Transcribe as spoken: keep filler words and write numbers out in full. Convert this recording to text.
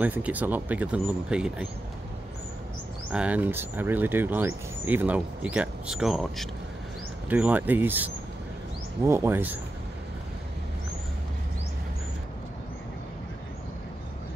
I think it's a lot bigger than Lumpini, and I really do like, even though you get scorched, I do like these walkways.